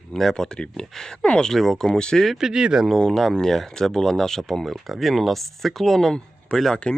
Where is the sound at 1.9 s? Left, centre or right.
Left.